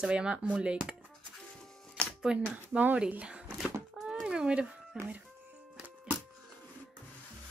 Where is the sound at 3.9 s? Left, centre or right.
Centre.